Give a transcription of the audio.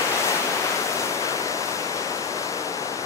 (no speech)